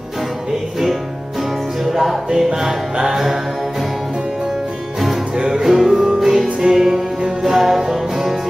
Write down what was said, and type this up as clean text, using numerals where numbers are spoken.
ไม่คิด จะรักได้มากมาย เธอรู้วิธีดูแลคน